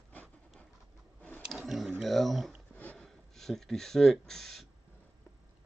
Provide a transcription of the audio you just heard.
There we go. 66.